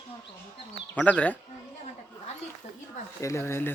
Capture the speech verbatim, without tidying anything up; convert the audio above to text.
ಹೊಂಟದ್ರಿ? ಎಲ್ಲಿ ಎಲ್ಲಿ?